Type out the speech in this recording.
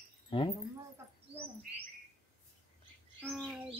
Hả?